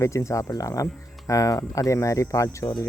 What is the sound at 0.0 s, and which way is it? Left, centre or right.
Speech, left.